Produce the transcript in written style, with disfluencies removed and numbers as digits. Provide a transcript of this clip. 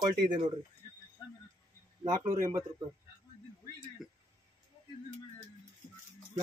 Quality ಇದೆ ನೋಡ್ರಿ. 480 ರೂಪಾಯಿ.